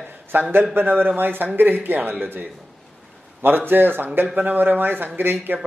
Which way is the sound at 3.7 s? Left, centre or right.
Right.